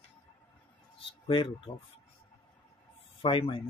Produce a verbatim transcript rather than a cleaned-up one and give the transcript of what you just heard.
Square root of five minus.